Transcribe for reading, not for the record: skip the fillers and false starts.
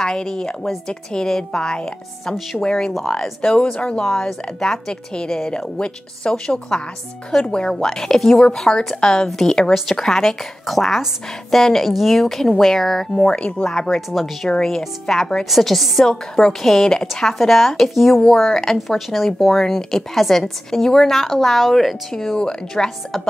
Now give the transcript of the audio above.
Society was dictated by sumptuary laws. Those are laws that dictated which social class could wear what. If you were part of the aristocratic class, then you can wear more elaborate, luxurious fabrics such as silk, brocade, taffeta. If you were unfortunately born a peasant, then you were not allowed to dress above